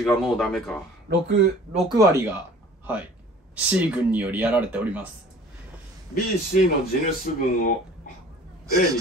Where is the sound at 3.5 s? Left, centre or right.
Centre.